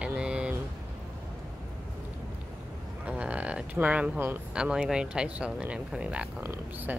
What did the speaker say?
And then tomorrow I'm home. I'm only going to Titusville, and then I'm coming back home. So.